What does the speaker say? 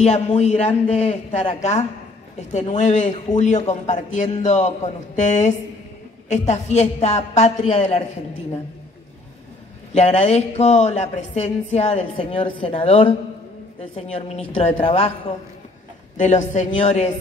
Muy grande estar acá este 9 de julio compartiendo con ustedes esta fiesta patria de la Argentina. Le agradezco la presencia del señor senador, del señor ministro de Trabajo, de los señores